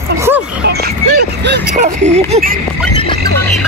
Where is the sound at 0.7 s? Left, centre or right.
Right.